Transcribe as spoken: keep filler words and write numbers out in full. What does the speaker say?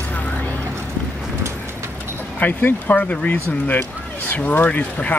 I think part of the reason that sororities perhaps